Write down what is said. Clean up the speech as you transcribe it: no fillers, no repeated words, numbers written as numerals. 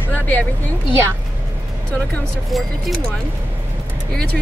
Will that be everything? Yeah. Total comes to $451. Your